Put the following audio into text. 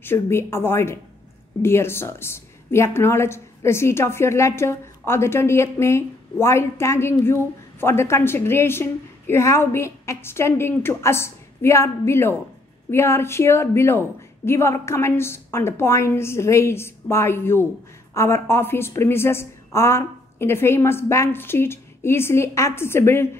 Should be avoided. Dear sirs, we acknowledge receipt of your letter of the 20th May while thanking you for the consideration you have been extending to us. We are here below give our comments on the points raised by you. Our office premises are in the famous Bank Street, easily accessible.